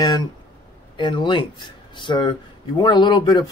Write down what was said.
in length. So you want a little bit of